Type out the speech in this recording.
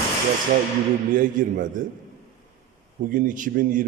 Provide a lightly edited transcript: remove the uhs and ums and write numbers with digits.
Yasa yürürlüğe girmedi. Bugün 2020.